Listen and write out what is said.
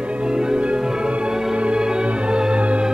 (no speech)